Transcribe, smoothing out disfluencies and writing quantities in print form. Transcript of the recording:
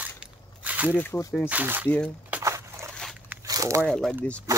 Beautiful things is there. So why I like this place.